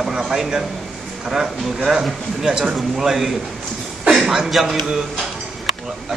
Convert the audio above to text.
Ngapain kan? Karena gue kira ini acara udah mulai panjang gitu.